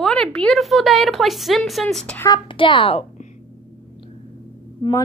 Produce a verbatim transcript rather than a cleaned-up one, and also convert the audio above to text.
What a beautiful day to play Simpsons Tapped Out.